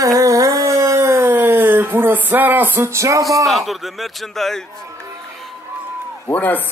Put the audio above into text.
Hey, bună seara, Suceava! Standuri de merchandise. Bună.